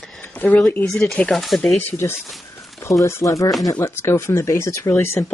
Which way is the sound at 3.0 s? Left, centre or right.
Left.